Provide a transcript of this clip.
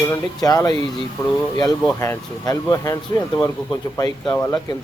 చూడండి, చాలా ఈజీ. ఇప్పుడు ఎల్బో హ్యాండ్స్ ఎంతవరకు కొంచెం పైకి కావాలా, కింద.